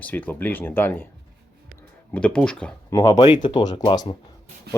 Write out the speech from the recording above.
Світло, ближнє, дальнє. Буде пушка. Ну, габарити теж класно.